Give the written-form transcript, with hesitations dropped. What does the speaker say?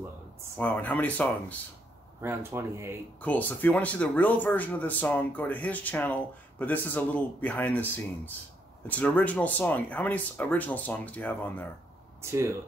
Wow, and how many songs? Around 28. Cool. So if you want to see the real version of this song, go to his channel, but this is a little behind the scenes. It's an original song. How many original songs do you have on there? 2.